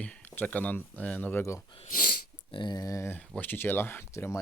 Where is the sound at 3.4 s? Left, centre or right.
Left.